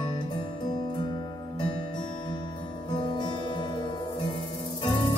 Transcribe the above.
(no speech)